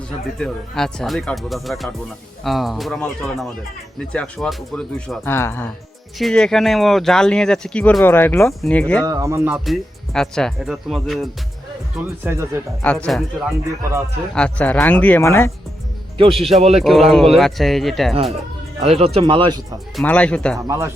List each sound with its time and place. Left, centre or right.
0.3 s speech: centre
9.0 s speech: centre
9.6 s speech: centre
12.2 s speech: centre
12.8 s speech: centre
16.5 s speech: right
16.8 s speech: centre
18.8 s speech: right
20.0 s speech: centre
20.7 s speech: centre